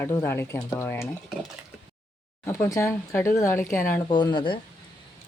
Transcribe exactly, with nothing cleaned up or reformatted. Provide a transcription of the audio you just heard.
കടുക് താളിക്കാൻ പോവുകയാണ്. അപ്പോൾ ഞാൻ കടുക് താളിക്കാനാണ് പോകുന്നത്.